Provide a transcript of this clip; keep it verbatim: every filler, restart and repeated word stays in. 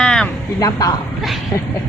ำ กินน้ำเปล่า